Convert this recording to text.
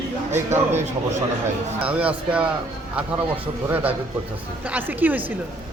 এই কারণে এই সমস্যাটা হয়ে গেছে। আমি আজকে 18 বছর ধরে ড্রাইভিং করতেছি। তো আজকে কি হয়েছিল?